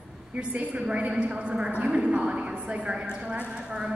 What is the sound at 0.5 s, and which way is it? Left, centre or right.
A man's voice, right.